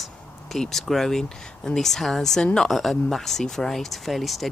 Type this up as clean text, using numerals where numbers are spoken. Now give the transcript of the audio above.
Keeps growing, and this has, and not at a massive rate, fairly steady.